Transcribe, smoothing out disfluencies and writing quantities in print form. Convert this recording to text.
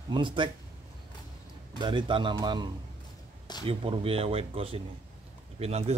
menstek dari tanaman Euphorbia White Ghost ini. Tapi nanti